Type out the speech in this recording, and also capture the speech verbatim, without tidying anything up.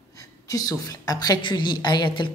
Tu souffles. Après, tu lis آية.